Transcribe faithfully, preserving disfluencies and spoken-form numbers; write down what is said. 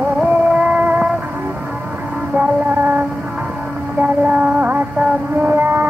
चलो चलो।